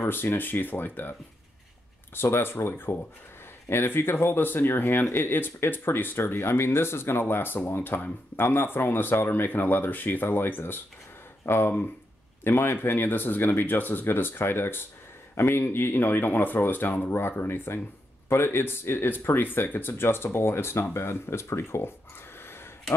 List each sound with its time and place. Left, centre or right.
0.0 s speech: left
2.1 s speech: left
6.3 s speech: left
17.4 s speech: left
22.4 s a sound: left